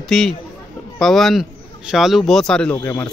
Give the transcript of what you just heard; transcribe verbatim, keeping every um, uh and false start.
पवन, शालू, बहुत सारे लोग हैं हमारे।